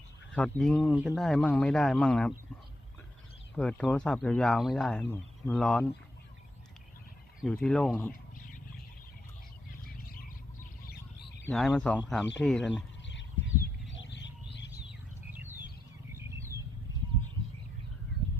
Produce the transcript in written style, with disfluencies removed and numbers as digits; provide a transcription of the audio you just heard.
ช็อตยิงจะได้มั่งไม่ได้มั่งนะครับ เปิดโทรศัพท์ยาวๆไม่ได้ครับผมมันร้อน อยู่ที่โล่งครับ ย้ายมา2-3ที่แล้วเนี่ย